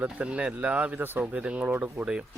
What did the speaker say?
തന്നെ എല്ലാവിധ സൗകര്യങ്ങളോട് കൂടെയും.